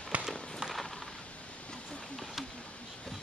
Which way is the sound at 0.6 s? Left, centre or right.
Centre.